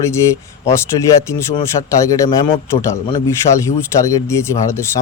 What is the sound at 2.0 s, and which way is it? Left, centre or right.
Speech, centre.